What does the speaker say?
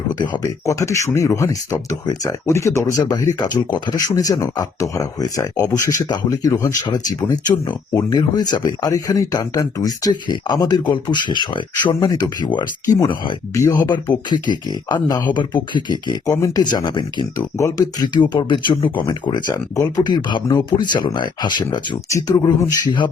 হতে হবে। কথাটি শুনেই রোহান স্তব্ধ হয়ে যায়। ওদিকে দরজার বাইরে কাজল কথাটা শুনে যেন আত্মহারা হয়ে যায়। অবশেষে তাহলে কি রোহান সারা জীবনের জন্য অন্যের হয়ে যাবে? আর এখানেই টান টান টুইস্ট রেখে আমাদের গল্প শেষ হয়। সম্মানিত ভিউয়ার্স, কি মনে হয় বিয়ে হবার পক্ষে কে কে আর না হবার পক্ষে কে কে? কমেন্টে জানাবেন কিন্তু। গল্পের তৃতীয় পর্বের জন্য কমেন্ট করে যান। গল্পটির ভাবনা ও পরিচালনায় হাসেম রাজু, চিত্রগ্রহণ শিহাব।